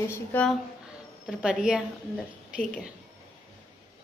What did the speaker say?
यशिका उधर परी है अंदर, ठीक है।